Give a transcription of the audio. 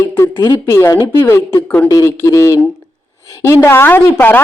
திருப்பி அனுப்பி வைத்துக் கொண்டிருக்கிறேன். இந்த ஆதி.